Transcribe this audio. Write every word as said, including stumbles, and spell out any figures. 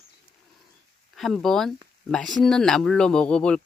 한번 맛있는 나물로 먹어볼.